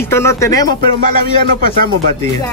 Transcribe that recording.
Esto no tenemos, pero mala vida no pasamos, Bati.